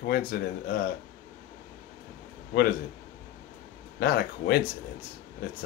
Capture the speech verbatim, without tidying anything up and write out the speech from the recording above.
Coincidence. Uh, what is it? Not a coincidence. It's